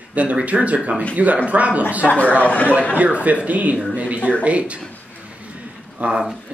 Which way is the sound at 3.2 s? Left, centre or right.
Right.